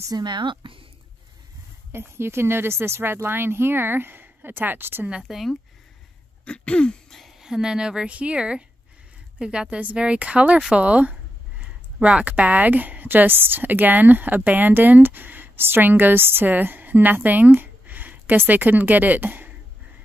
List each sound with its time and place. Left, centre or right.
0.1 s speech: right
1.9 s speech: right
5.3 s speech: centre
6.4 s throat clearing: centre
7.2 s speech: centre; by 19.5 s right